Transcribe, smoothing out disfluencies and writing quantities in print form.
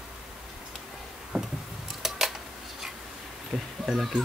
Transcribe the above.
Ok, đây là ký.